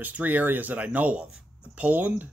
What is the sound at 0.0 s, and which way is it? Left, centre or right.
Speech, right.